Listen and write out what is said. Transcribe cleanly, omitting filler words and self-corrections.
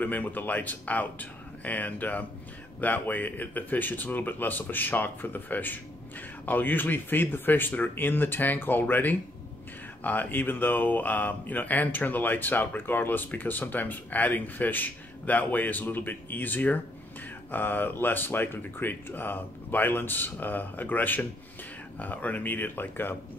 Them in with the lights out, and that way the fish, it's a little bit less of a shock for the fish. I'll usually feed the fish that are in the tank already, even though, and turn the lights out regardless, because sometimes adding fish that way is a little bit easier, less likely to create violence, aggression, or an immediate like